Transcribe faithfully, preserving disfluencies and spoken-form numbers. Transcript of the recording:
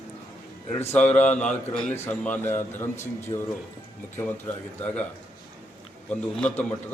ಎರಡು ಸಾವಿರ ನಾಲ್ಕರಲ್ಲಿ ಸನ್ಮಾನ್ಯ ಧರಮ್ ಸಿಂಗ್ ಜಿಯವರು ಮುಖ್ಯಮಂತ್ರಿ ಆಗಿದ್ದಾಗ ಒಂದು ಉನ್ನತ ಮಟ್ಟದ.